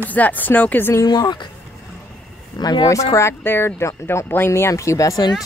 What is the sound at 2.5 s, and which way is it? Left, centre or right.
Speech, left.